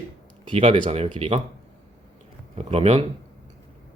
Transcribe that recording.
D가 되잖아요, 길이가. 자, 그러면